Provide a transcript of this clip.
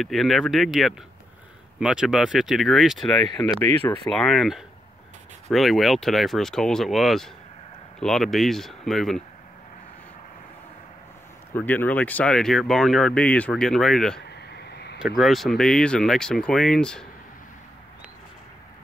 It never did get much above 50 degrees today, and the bees were flying really well today for as cold as it was. A lot of bees moving. We're getting really excited here at Barnyard Bees. We're getting ready to grow some bees and make some queens.